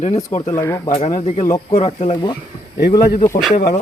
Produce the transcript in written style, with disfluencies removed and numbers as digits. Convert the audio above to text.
Maintenance করতে লাগবো, বাগানের দিকে লক্ষ্য রাখতে লাগবো। এইগুলা যদি করতে পারো।